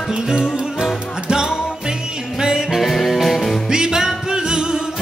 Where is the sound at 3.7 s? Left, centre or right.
Centre.